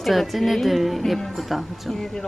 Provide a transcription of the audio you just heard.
진짜 쟤네들 예쁘다, 그죠? 얘네들.